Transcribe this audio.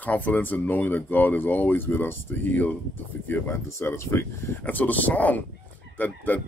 Confidence in knowing that God is always with us to heal, to forgive, and to set us free. And so the song that